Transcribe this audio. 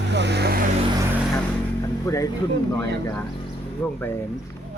ครับ คันผู้ใดทุนน้อยก็ลงไป